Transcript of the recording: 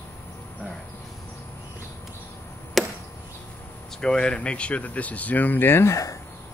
All right. Let's go ahead and make sure that this is zoomed in.